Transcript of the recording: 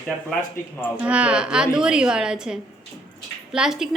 ત્યાં પ્લાસ્ટિક નો આવતો. હા, આ દોરીવાળા છે, પ્લાસ્ટિકના.